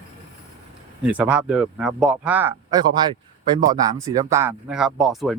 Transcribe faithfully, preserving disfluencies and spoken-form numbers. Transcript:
นี่สภาพเดิมนะครับเบาะผ้าเอ้ยขออภัยเป็นเบาะหนังสีน้ำตาลนะครับเบาะสวย